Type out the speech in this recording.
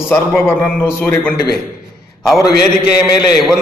ಸರ್ವರನ್ನು ಸೂರೆಗೊಂಡಿವೆ. ಅವರು ವೇದಿಕೆಯ ಮೇಲೆ.